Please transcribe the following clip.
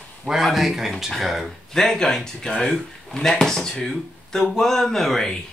Where are they going to go? They're going to go next to the wormery.